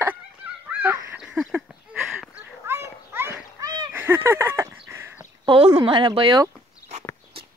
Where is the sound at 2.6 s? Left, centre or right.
Right.